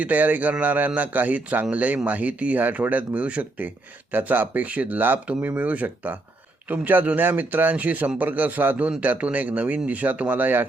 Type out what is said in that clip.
तयारी करणाऱ्यांना काही चांगली माहिती ह्या आठवड्यात मिळू शकते. त्याचा अपेक्षित लाभ तुम्ही मिळू शकता. तुमच्या जुन्या मित्रांशी संपर्क साधून त्यातून एक नवीन दिशा तुम्हाला या.